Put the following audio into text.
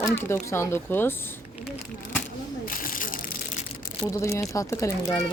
12.99. Burada da yine tahta kalemi galiba.